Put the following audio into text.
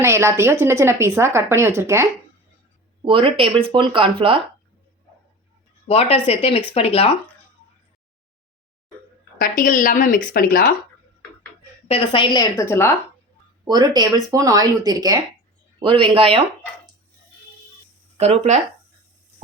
நான் எல்லாத்தையும் சின்ன சின்ன பீஸாக கட் பண்ணி வச்சுருக்கேன். 1 table spoon cornflour, water சேர்த்து மிக்ஸ் பண்ணிக்கலாம். கட்டிகள் இல்லாமல் மிக்ஸ் பண்ணிக்கலாம். இப்போ இதை சைடில் எடுத்து வச்சிடலாம். 1 table spoon oil ஊற்றிருக்கேன். ஒரு வெங்காயம், கருவேப்பிலை.